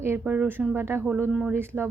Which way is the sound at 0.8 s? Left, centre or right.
Right.